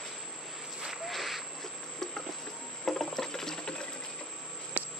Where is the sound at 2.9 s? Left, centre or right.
Centre.